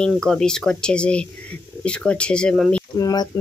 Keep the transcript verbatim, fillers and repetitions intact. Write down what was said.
को अभी इसको अच्छे से इसको अच्छे से मम्मी।